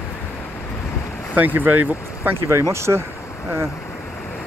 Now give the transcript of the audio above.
Thank you very much, sir.